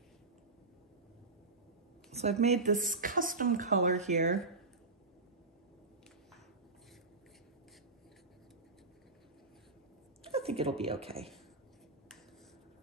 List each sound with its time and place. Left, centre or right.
2.1 s speech: right
10.2 s a sound: centre
10.8 s speech: centre